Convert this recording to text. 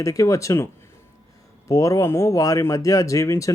మీదికి వచ్చును. పూర్వము వారి మధ్య జీవించిన.